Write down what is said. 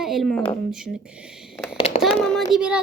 Elma olduğunu düşündük. Tamam, hadi biraz.